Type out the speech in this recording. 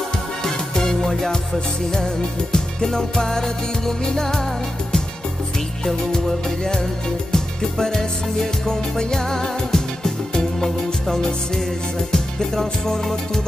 Um olhar fascinante que não para de iluminar, fita lua brilhante que parece me acompanhar. Uma luz tão acesa que transforma tudo.